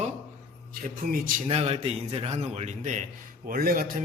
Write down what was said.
제품이 지나갈 때 인쇄를 하는 원리인데, 원래 같으면